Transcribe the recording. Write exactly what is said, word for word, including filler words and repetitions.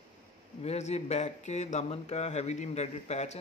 Viewers, ये back के दामन का heavily embroidered patch है।